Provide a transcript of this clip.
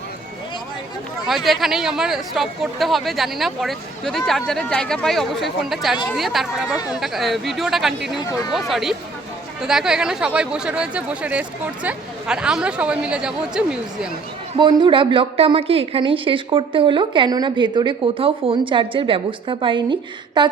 হয়তো এখানেই আমার স্টপ করতে হবে, জানি না। পরে যদি চার্জারের জায়গা পাই অবশ্যই ফোনটা চার্জ দিয়ে তারপর আবার ফোনটা ভিডিওটা কন্টিনিউ করবো, সরি। তো দেখো এখানে সবাই বসে রয়েছে, বসে রেস্ট করছে, আর আমরা সবাই মিলে যাব হচ্ছে মিউজিয়ামে। বন্ধুরা, ব্লগটা আমাকে এখানেই শেষ করতে হলো, কেননা ভেতরে কোথাও ফোন চার্জের ব্যবস্থা পাইনি। তা।